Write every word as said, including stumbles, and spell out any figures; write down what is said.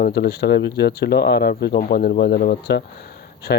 উনচল্লিশ টাকায় বিক্রি হচ্ছিল। আর আরপি কোম্পানির ব্রয়লারের বাচ্চা।